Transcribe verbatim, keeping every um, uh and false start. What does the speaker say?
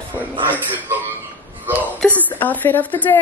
For me. This is the outfit of the day.